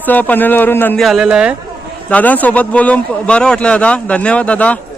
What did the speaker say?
पनवेलवरून नंदी आलेला आहे. दादांसोबत बोलून बरं वाटलं दादा. धन्यवाद दादा.